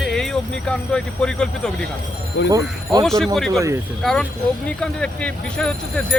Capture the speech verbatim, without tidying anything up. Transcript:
এই অগ্নিকাণ্ড একটি পরিকল্পিত অগ্নিকাণ্ড, অবশ্যই পরিকল্পিত। কারণ অগ্নিকাণ্ডের একটি বিষয় হচ্ছে যে।